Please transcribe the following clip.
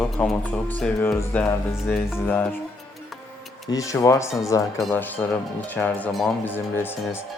Çok ama çok seviyoruz değerli izleyiciler. İyi ki varsınız arkadaşlarım. İyi ki her zaman bizimlesiniz.